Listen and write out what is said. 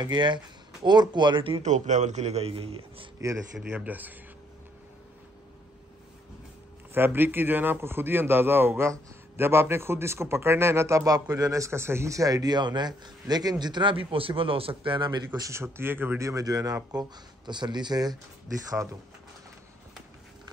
गया है और quality top level की लगाई गई है। ये देखिए जी, अब जैसे फैब्रिक की जो है ना आपको खुद ही अंदाज़ा होगा, जब आपने खुद इसको पकड़ना है ना तब आपको जो है ना इसका सही से आइडिया होना है। लेकिन जितना भी पॉसिबल हो सकता है ना, मेरी कोशिश होती है कि वीडियो में जो है ना आपको तसल्ली से दिखा दूँ।